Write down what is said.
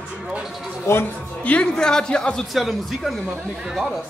Und irgendwer hat hier asoziale Musik angemacht. Nick, wer war das?